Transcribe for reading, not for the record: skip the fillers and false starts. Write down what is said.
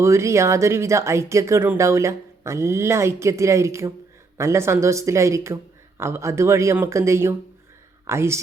യാതൊരുവിധ ഐക്യക്കേടുണ്ടാവില്ല. നല്ല ഐക്യത്തിലായിരിക്കും, നല്ല സന്തോഷത്തിലായിരിക്കും. അതുവഴി നമുക്ക് എന്ത് ചെയ്യും?